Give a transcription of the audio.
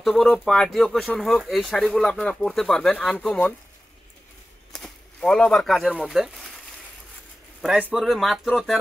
বড় party occasion হোক, এই শাড়িগুলো আপনারা পরতে পারবেন। Uncommon all over কাজের মধ্যে। প্রাইস পড়বে মাত্র 13।